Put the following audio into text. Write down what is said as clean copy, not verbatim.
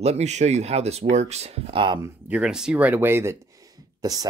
Let me show you how this works. You're going to see right away that the